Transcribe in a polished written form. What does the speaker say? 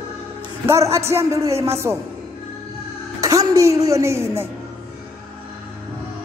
Ngauri a thi ya mbilu yo ima so, kha mbilu yone iṋe.